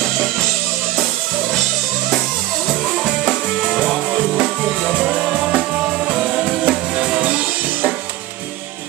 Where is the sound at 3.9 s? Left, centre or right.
Right.